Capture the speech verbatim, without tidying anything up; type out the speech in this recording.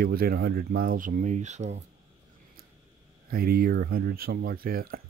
Within a hundred miles of me, so eighty or a hundred, something like that.